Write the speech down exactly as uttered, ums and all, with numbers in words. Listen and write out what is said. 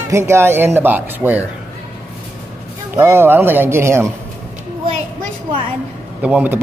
Pink guy in the box. Where? Oh, I don't think I can get him. Wait, which one? The one with the